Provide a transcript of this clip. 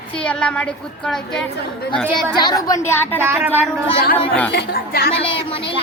ಎಲ್ಲ ಮಾಡಿ ಕೂತ್ಕೊಳ್ಳೋಕೆ. ಮತ್ತೆ ಜಾರು ಬಂಡಿ ಆಟ ಆಡಕ್ಕೆ ಜಾರು, ಆಮೇಲೆ ಮನೇಲಿ.